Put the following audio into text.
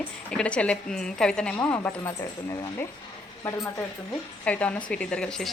ఇక్కడ చెల్లె కవితనేమో బట్టలు మడత పెడుతుంది. ఇదిగోండి, బట్టలు మడత పెడుతుంది. కవిత ఉన్న స్వీట్ ఇద్దరు కలిసి.